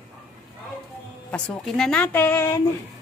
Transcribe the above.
Pasukin na natin.